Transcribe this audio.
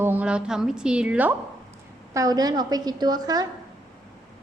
งเราทำวิธีลบ เต่าเดินออกไปกี่ตัวคะ?